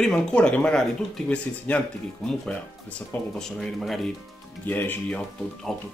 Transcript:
Prima ancora che magari tutti questi insegnanti, che comunque pressappoco possono avere magari 10, 8, 8.